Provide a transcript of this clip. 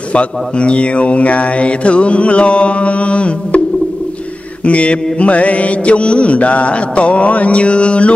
Phật nhiều ngày thương lo, nghiệp mê chúng đã to như núi.